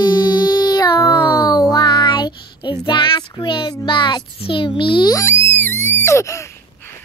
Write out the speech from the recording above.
Oh, why is that Christmas to me?